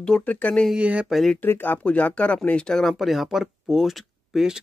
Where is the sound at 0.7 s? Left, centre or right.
Right.